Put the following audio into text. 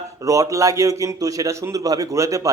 Rod লাগিয়েও কিন্তু সেটা সুন্দরভাবে ঘোরাতে পারে।